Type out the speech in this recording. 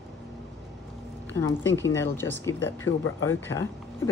And I'm thinking that'll just give that Pilbara ochre a